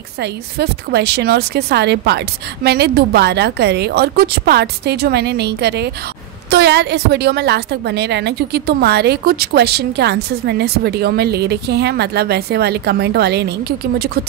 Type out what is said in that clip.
Exercise fifth question और उसके सारे पार्ट्स मैंने दोबारा करे और कुछ पार्ट्स थे जो मैंने नहीं करे। तो यार इस वीडियो में लास्ट तक बने रहना, क्योंकि तुम्हारे कुछ क्वेश्चन के आंसर्स मैंने इस वीडियो में ले रखे हैं, मतलब वैसे वाले कमेंट वाले नहीं, क्योंकि मुझे खुद।